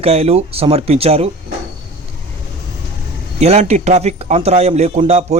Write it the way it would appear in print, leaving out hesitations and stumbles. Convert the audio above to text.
కాయలు సమర్పించారు. ఎలాంటి ట్రాఫిక్ అంతరాయం లేకుండా.